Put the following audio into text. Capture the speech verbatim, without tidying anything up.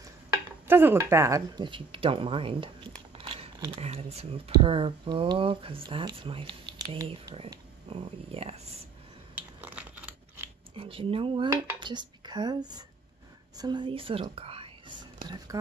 Doesn't look bad, if you don't mind. I'm adding some purple, 'cause that's my favorite. Oh, yes. And you know what? Just because some of these little guys that I've got.